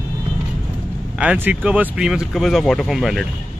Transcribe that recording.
And seat covers, premium seat covers of Autoform branded.